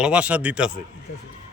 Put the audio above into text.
ভালোবাসা দিতেছে।